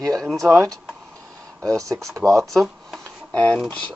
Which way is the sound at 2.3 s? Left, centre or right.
Centre.